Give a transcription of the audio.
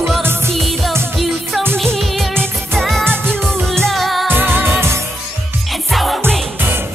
Ought to see the view from here, it's fabulous. And so are we.